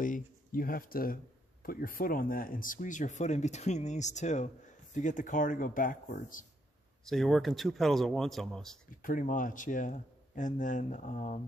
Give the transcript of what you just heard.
You have to put your foot on that and squeeze your foot in between these two to get the car to go backwards. So you're working two pedals at once almost. Pretty much, yeah. And then